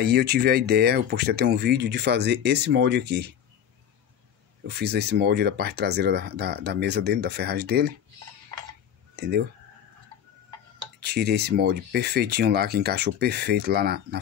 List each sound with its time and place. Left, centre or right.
0.0 s speech: centre
4.6 s speech: centre
9.1 s a sound: centre
11.0 s speech: centre